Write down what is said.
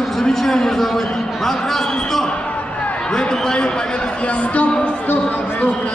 Замечание за выход. Балл красный, стоп! В этом бою победу Стоп, стоп, стоп.